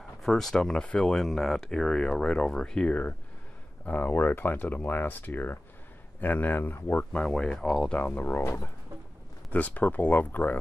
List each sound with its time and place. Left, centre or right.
0.2 s speech: centre; by 7.2 s left
7.2 s speech: centre
8.0 s speech: left
9.5 s speech: left